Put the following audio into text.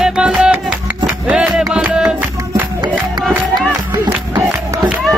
Élevons-le, élevons-le.